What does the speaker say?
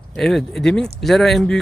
Evet, demin Lera en büyük.